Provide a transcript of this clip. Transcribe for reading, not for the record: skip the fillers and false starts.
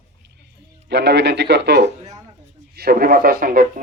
यांना विनंती करतो, शबरीमाता संघटना.